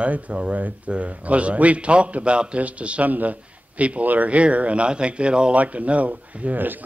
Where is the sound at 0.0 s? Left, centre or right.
Right.